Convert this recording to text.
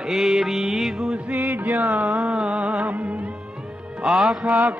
এৰি গুচি যাম আশা।